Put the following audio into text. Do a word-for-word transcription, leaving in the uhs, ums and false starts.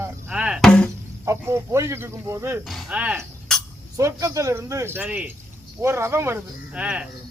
ஆ. அப்போ போய்கிட்டு இருக்கும்போது ஆ. சொர்க்கத்திலிருந்து சரி. ஒரு ரதம் வருது. ஆ.